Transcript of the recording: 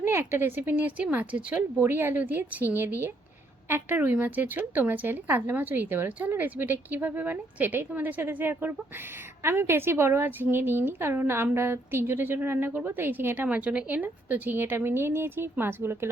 একটা রেসিপি নিয়ে এসেছি, মাছের ঝোল, বড়ি আলু দিয়ে ঝিঙে দিয়ে একটা রুই মাছের ঝোল। তোমরা চাইলে কাতলা মাছও দিতে পারো। চলো রেসিপিটা কীভাবে বানাই সেটাই তোমাদের সাথে শেয়ার করব। আমি বেশি বড় আর ঝিঙে নিইনি, কারণ আমরা তিনজনের জন্য রান্না করবো, তো এই ঝিঙেটা আমার জন্য এনাফ। তো ঝিঙেটা আমি নিয়ে নিয়েছি, মাছগুলোকে।